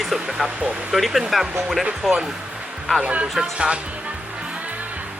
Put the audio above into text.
ที่สุดนะครับผม ตัวนี้เป็น bamboo นะทุกคน ลองดูชัดๆ